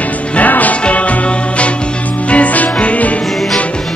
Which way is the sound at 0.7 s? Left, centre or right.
Left.